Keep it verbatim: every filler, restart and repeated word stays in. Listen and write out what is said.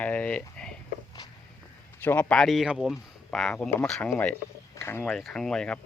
ช่วงเอาปลาดีครับผมปลาผมเอามาขังไว้ขังไว้ขังไว้ครับ